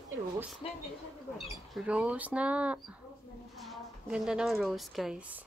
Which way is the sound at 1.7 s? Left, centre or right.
Centre.